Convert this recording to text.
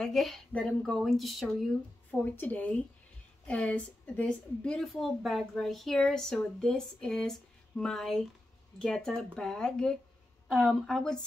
That I'm going to show you for today is this beautiful bag right here. So this is my Geta bag. I would